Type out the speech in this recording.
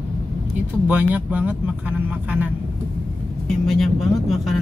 Itu banyak banget makanan-makanan. Banyak banget makanan.